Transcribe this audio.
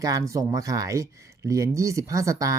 การส่งมาขายเหรียญ25 สตางค์